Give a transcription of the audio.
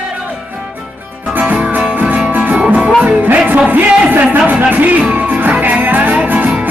Hecho fiesta, estamos aquí.